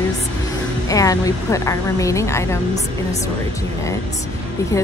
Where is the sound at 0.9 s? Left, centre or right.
Centre.